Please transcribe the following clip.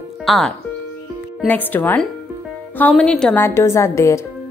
R. Next one. How many tomatoes are there?